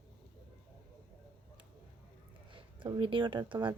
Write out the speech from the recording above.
তো ভিডিওটা তোমাদের।